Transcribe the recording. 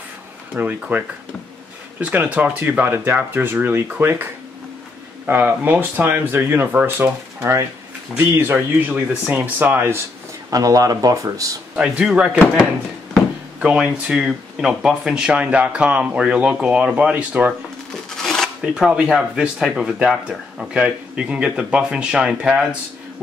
Really quick. Just going to talk to you about adapters really quick. Most times they're universal, all right? These are usually the same size on a lot of buffers. I do recommend going to, you know, buffandshine.com or your local auto body store. They probably have this type of adapter, okay? You can get the Buff and Shine pads.